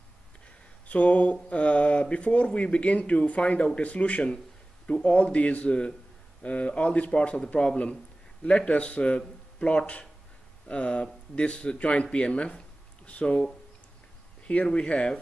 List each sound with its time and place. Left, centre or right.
0.8 s speech: left
14.5 s speech: left